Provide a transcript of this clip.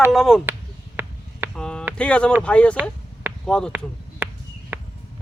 আর লবণ। ঠিক আছে, মোর ভাই আছে, কয়া ধরছুং।